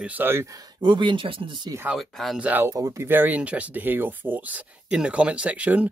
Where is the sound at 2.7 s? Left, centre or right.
Right.